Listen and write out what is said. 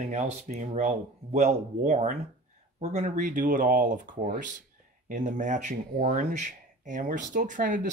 Else being well worn. We're going to redo it all, of course, in the matching orange, and we're still trying to